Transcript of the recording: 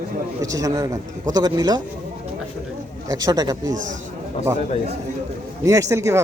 স্টেশনের ওখান থেকে। কত করে নিল? 100 টাকা পিস। বাহ, নিয়ে আসছেন কিভাবে?